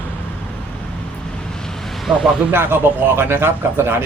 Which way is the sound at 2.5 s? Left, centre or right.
Right.